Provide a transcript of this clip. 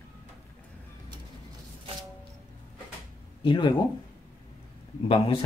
Y luego vamos